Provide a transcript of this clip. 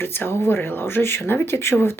Говорила вже, що навіть якщо ви